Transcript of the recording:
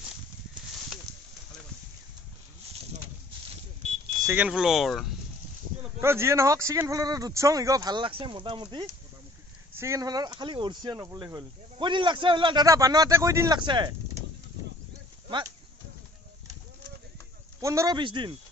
Second floor তো যিয়ে নহওক, ছেকেণ্ড ফ্ল'ৰত উঠছং, ইগো ভাল লাগছে মোটামুটি। ছেকেণ্ড ফ্ল'ৰ খালি অৰচিয়া নপৰলে হ'ল। কৈদিন লাগছে হ'ল দাদা বানোৱাতে? কৈদিন লাগছে? 15-20 দিন।